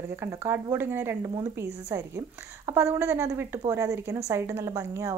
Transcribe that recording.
കണ്ടോ, കാർഡ്ബോർഡ് ഇങ്ങനെ 2-3 പീസസ് ആയിരിക്കും. അപ്പോൾ അതുകൊണ്ട് തന്നെ അത് വിട്ടു പോരാതിരിക്കാനും സൈഡ് നല്ല ഭംഗിയാവാനും.